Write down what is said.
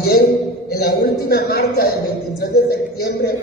En la última marcha del 23 de septiembre.